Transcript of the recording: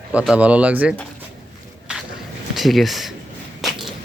কথা ভালো লাগছে, ঠিক আছে।